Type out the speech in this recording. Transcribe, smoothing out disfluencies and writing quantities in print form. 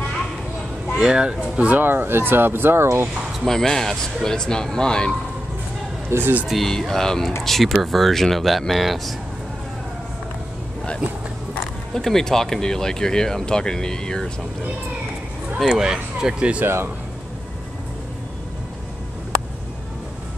Yeah, it's bizarre. It's bizarro. It's my mask, but it's not mine. This is the cheaper version of that mask. Look at me talking to you like you're here. I'm talking in your ear or something. Anyway, check this out.